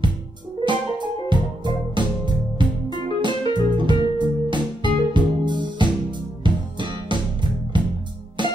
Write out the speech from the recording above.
(no speech)